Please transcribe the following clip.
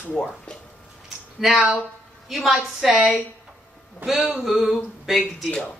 War. Now, you might say, boo-hoo, big deal.